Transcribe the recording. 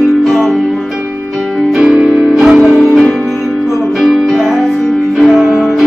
People, that's who we are.